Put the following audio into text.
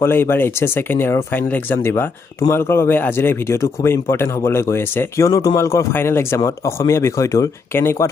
এইবাৰ HS second ইয়াৰৰ final exam দিবা, তোমালোকৰ বাবে আজিৰ এই ভিডিঅ'টো খুবেই ইম্পৰ্টেণ্ট হ'বলৈ গৈ আছে, কিয়নো তোমালোকৰ ফাইনেল এক্সামত অসমীয়া বিষয়টোৰ কেনেকুৱা।